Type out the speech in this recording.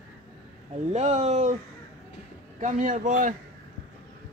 Hello, come here boy.